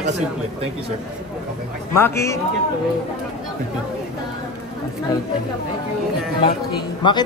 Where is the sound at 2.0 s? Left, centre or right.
Centre.